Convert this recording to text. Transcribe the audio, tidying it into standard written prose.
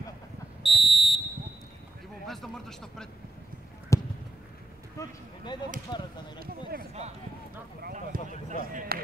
Иво, без да мърдаш напред. Не да затварят да не.